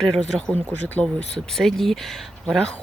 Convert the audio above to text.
При розрахунку житлової субсидії.